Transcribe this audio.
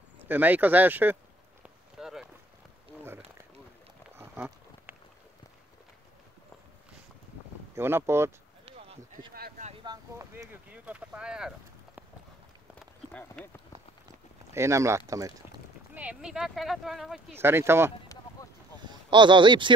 Ő melyik az első? Török. Török. Aha. Jó napot! Ivánkó végül kijutott a pályára? Nem, mi? Én nem láttam őt. Mivel kellett volna, hogy ki? Szerintem az az Y.